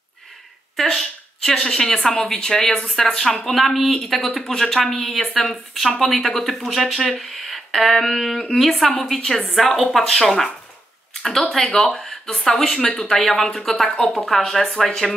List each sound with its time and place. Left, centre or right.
0.7 s a woman's voice: centre
3.4 s speech: centre
8.7 s a woman's voice: left
9.0 s speech: centre